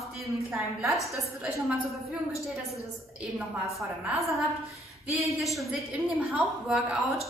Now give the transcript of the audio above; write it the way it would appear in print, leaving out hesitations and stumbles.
Auf diesem kleinen Blatt. Das wird euch nochmal zur Verfügung gestellt, dass ihr das eben nochmal vor der Nase habt. Wie ihr hier schon seht, in dem Hauptworkout.